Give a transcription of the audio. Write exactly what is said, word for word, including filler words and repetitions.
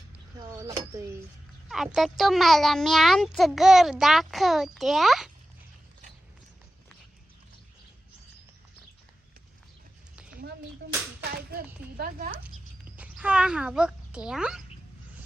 ठेवावं लागतंय. आता तुम्हाला मी आमचं घर दाखवते हा. मम्मी तुमची काय करती बघा. हा हा बघते हा.